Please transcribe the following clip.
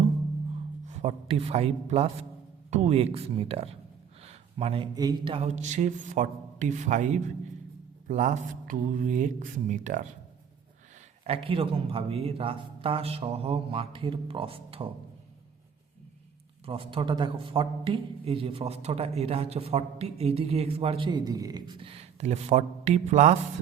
45 plus 2x metre, মানে এইটা হচ্ছে 45 plus 2x metre. একই রকমভাবে রাস্তা সহ মাঠের প্রস্থ, প্রস্থটা দেখো 40, এই যে প্রস্থটা এটা হচ্ছে 40, এইদিকে এক্স বাড়ছে, এইদিকে এক্স, তাহলে 40 প্লাস।